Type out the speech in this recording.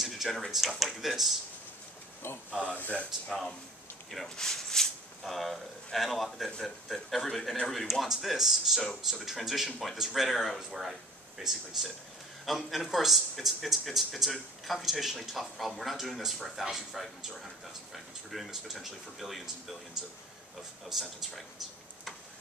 To generate stuff like this, that everybody wants this. So the transition point, this red arrow is where I basically sit. And of course, it's a computationally tough problem. We're not doing this for 1,000 fragments or 100,000 fragments. We're doing this potentially for billions and billions of sentence fragments.